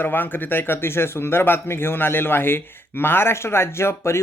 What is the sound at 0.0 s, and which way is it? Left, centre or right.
Speech, left.